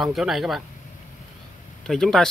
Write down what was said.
Kiểu này các bạn. Thì chúng ta.